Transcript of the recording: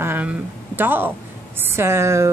doll. So.